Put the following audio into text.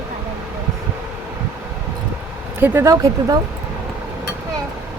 খেতে দাও, খেতে দাও। হ্যাঁ।